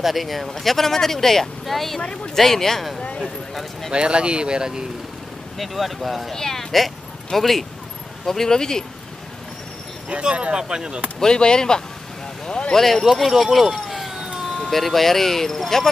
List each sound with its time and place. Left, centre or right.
0.0 s speech: centre
2.0 s speech: left
2.3 s speech: centre
3.9 s speech: right
5.6 s speech: centre
6.3 s speech: centre
7.3 s speech: centre
8.3 s speech: centre
10.0 s speech: right
10.5 s speech: right
11.1 s speech: left
12.7 s speech: centre
13.2 s speech: centre
14.7 s speech: centre